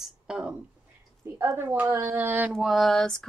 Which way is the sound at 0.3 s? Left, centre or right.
Centre.